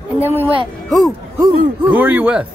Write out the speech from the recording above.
And then we went, who, who, who. Who are you with?